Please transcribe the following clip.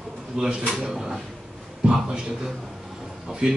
Bruderstädte oder Partnerstädte. Auf jeden